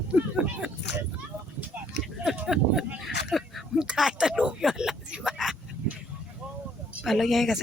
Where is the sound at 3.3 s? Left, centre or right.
Centre.